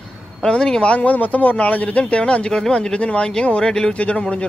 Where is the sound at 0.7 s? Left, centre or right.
Left.